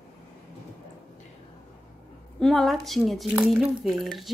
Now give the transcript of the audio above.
Uma latinha de milho verde.